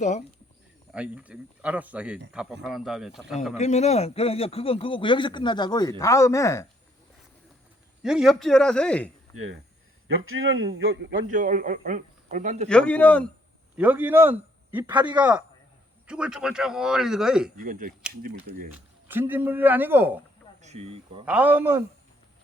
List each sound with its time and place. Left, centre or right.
0.9 s speech: centre
3.6 s a man's voice: left
8.0 s speech: centre
10.2 s speech: right
11.3 s a man's voice: right
12.6 s speech: centre
13.7 s a man's voice: centre
16.0 s speech: centre
17.6 s a man's voice: right
18.7 s a man's voice: centre
20.6 s a man's voice: right
21.2 s a man's voice: centre